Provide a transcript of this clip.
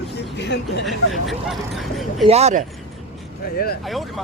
ಯಾರು?